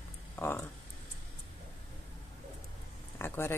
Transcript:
Ó. Agora,